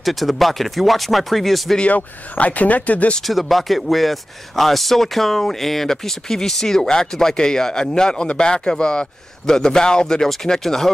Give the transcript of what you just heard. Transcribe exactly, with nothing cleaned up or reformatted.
It to the bucket. If you watched my previous video, I connected this to the bucket with uh, silicone and a piece of P V C that acted like a, a nut on the back of uh, the, the valve that I was connecting the hose.